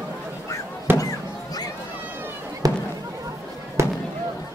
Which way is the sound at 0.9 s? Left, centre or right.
Right.